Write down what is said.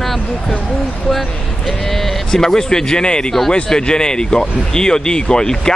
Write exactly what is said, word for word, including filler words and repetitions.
Buche ovunque. Eh, Sì, ma questo è generico, questo è generico. Io dico il caso.